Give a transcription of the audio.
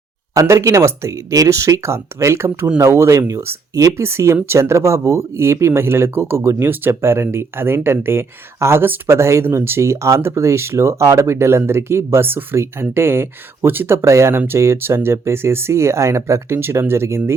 అందరికీ నమస్తే, నేను Srikanth. Welcome to Navodayam news. AP CM Chandrababu AP మహిళలకు ఒక గుడ్ న్యూస్ చెప్పారండి. అదేంటంటే ఆగస్ట్ 15 నుంచి ఆంధ్రప్రదేశ్లో ఆడబిడ్డలందరికీ బస్సు ఫ్రీ, అంటే ఉచిత ప్రయాణం చేయొచ్చు అని చెప్పేసి ఆయన ప్రకటించడం జరిగింది.